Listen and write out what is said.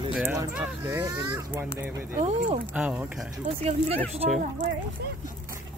There's one up there and there's one there where they Oh. Oh, okay. Let's go. Let's get the There's two. koala. Where is it?